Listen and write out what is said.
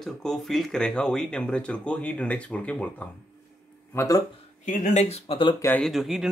को फील करेगा वही टेम्परेचर को हीट इंडेक्स बोल के बोलता हूँ। मतलब हीट इंडेक्स मतलब क्या है, जो हीट।